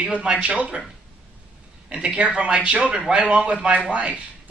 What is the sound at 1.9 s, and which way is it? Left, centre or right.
Speech, right.